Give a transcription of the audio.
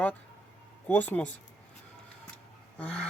Космос.